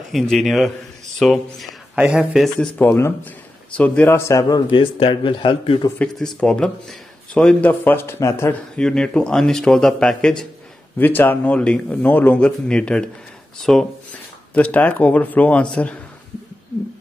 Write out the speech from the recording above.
Engineer. So I have faced this problem. So there are several ways that will help you to fix this problem. So in the first method, you need to uninstall the package which are no longer needed. So the Stack Overflow answer.